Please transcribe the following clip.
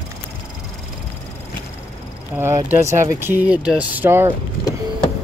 It does have a key. It does start.